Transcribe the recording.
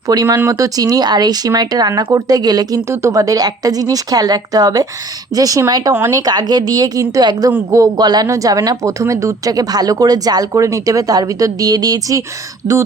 পরিমাণ মতো চিনি। আর এই সিমাইটা রান্না করতে গেলে কিন্তু তোমাদের একটা জিনিস খেয়াল রাখতে হবে যে সিমাইটা অনেক আগে দিয়ে কিন্তু একদম গলানো যাবে না। প্রথমে দুধটাকে ভালো করে জাল করে নিতে হবে। তার ভিতর দিয়ে দিয়েছি 2